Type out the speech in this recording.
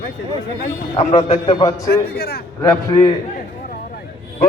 আমরা দেখতে পাচ্ছি রেফারি।